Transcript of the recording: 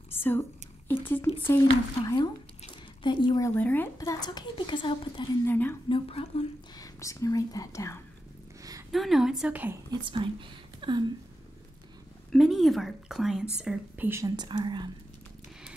So it didn't say in your file that you were illiterate, but that's okay because I'll put that in there now. No problem. I'm just gonna write that down. No, no, it's okay. It's fine. Um, many of our clients or patients are um,